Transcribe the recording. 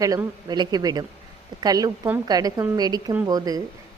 விலகிவிடும். கல்லுப்பும் கடுகும் வெடிக்கும் போது.